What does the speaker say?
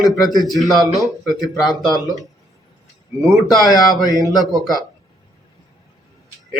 ప్రతి జిల్లాల్లో, ప్రతి ప్రాంతాల్లో 150 ఇండ్లకు ఒక.